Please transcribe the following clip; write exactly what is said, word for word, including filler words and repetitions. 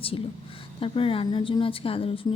ছিল। তারপরে রান্নার জন্য আজকে আদা রসুনের।